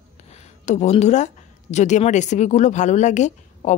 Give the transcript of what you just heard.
তো বন্ধুরা, যদি আমার রেসিপিগুলো ভালো লাগে।